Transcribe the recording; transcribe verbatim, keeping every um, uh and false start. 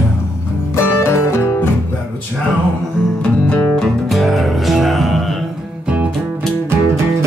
Town, town, town.